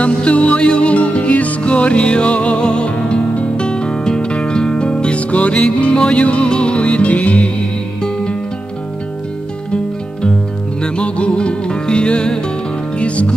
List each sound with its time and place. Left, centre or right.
0.0 s music: left
8.0 s music: left
10.8 s music: left